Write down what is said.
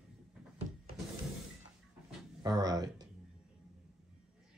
All right.